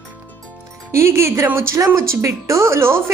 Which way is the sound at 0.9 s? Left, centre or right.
Right.